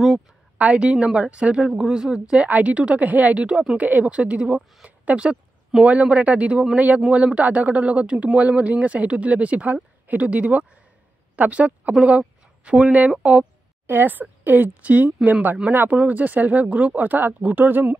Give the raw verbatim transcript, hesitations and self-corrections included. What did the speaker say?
Group I D number, self help group যে I ditto থাকে, সেই আই ডিটো আপোনালোকে এই বক্সত দি দিব। তাৰপিছত মোবাইল নম্বৰ এটা দি দিব। মানে ইয়াত মোবাইল নম্বৰটো আধাৰ কাৰ্ডৰ লগত যোনটো mobile number link আছে, সেইটো দিলে বেছি ভাল, সেইটো দি দিব। তাৰপিছত আপোনালোকৰ full name of S H G member, মানে আপোনালোকৰ যে self help group অৰ্থাৎ গোটৰ যে।